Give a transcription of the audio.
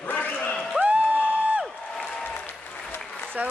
So.